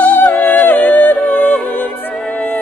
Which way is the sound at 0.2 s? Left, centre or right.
Left.